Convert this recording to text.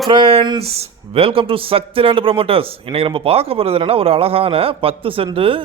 Friends, welcome to Sakthi Land Promoters. இன்றைக்கி நம்ம பார்க்க போகிறது என்னென்னா, ஒரு அழகான 10 சென்ட்.